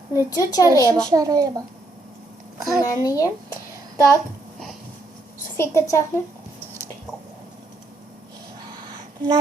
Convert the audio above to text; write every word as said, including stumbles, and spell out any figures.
Летюча риба. Летюча риба. У мене є. Так. Софійка тягне.